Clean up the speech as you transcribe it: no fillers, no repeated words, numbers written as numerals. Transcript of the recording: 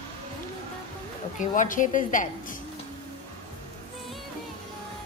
Okay, what shape is that?